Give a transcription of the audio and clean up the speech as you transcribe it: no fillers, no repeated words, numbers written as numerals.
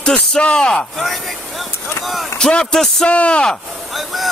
The saw! Drop the saw! I will.